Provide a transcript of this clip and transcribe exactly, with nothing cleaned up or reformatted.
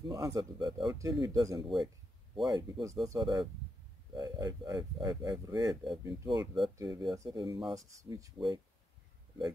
No answer to that. I'll tell you it doesn't work. Why? Because that's what I've, I've, I've, I've, I've read. I've been told that uh, there are certain masks which work, like.